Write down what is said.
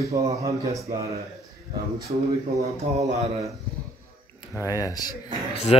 Polvon hamkasblari, bu kishi Ulug'bek polvon tog'alari. Ha, yaxshi. Sizlar.